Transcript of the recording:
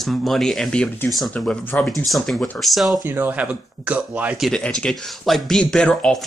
Money and be able to do something with it, probably do something with herself, you know, have a good life, get an education, like be better off.